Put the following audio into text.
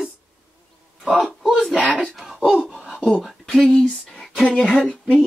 Oh, who's that? Oh, please, can you help me?